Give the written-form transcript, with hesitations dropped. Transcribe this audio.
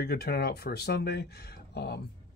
Good turnout for a Sunday.